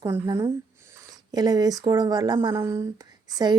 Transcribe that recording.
ఇలా వేసుకోవడం వల్ల మనం సైడ్.